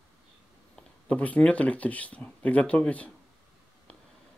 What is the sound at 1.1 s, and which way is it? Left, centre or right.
Speech, left.